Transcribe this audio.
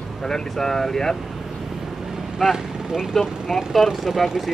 Kalian bisa lihat. Nah, untuk motor sebagus